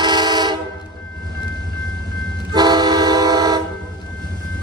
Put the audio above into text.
(no speech)